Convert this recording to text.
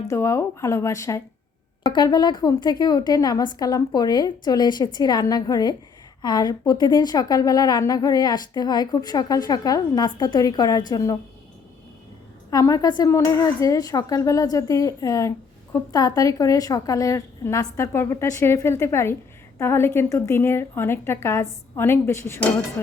দোয়া ও ভালোবাসায়। সকালবেলা ঘুম থেকে উঠে নামাজ কালাম পড়ে চলে এসেছি রান্নাঘরে। আর প্রতিদিন সকালবেলা রান্নাঘরে আসতে হয় খুব সকাল সকাল নাস্তা তৈরি করার জন্য। আমার কাছে মনে হয় যে সকালবেলা যদি খুব তাড়াতাড়ি করে সকালের নাস্তার পর্বটা সেরে ফেলতে পারি, তাহলে কিন্তু দিনের অনেকটা কাজ অনেক বেশি সহজ হয়।